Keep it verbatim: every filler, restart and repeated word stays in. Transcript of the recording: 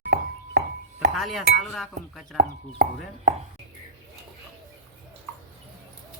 તો ખાલી આ ચાલુ રાખો, હું કચરાનું કૂક રે.